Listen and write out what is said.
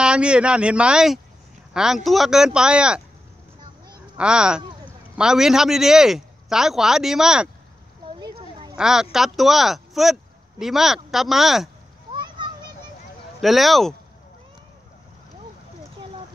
างนี่นั่นเห็นไหม ห่างตัวเกินไปอ่ะ มาวินทำดีๆซ้ายขวาดีมาก กลับตัวฟึดดีมากกลับมา เร็วๆ